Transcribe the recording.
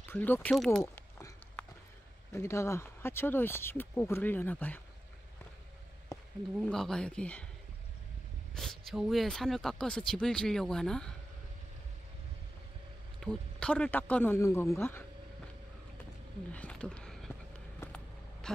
불도 켜고 여기다가 화초도 심고 그러려나 봐요. 누군가가 여기 저 위에 산을 깎아서 집을 지려고 하나? 털을 닦아 놓는 건가? 또.